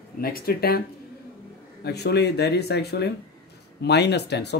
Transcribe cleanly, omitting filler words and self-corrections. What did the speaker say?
Next term actually that is actually minus 10. So